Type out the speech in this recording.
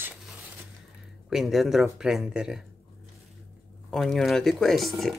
Quindi andrò a prendere ognuno di questi.